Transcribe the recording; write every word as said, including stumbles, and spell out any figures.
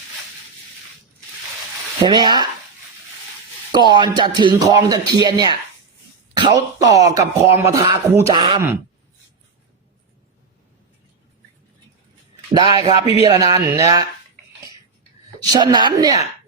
เห็นไหมฮะ ก่อนจะถึงคลองตะเคียนเนี่ย เขาต่อกับคลองประทาคูจาม ได้ครับพี่พีรนันท์นะฮะ ฉะนั้นเนี่ย